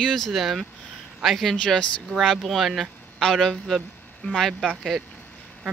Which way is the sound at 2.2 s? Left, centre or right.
Centre.